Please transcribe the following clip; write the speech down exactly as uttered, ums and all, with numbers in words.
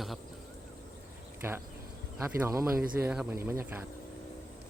ครับ กะ พาพี่น้องมาเมืองซื่อๆนะครับมื้อนี้บรรยากาศ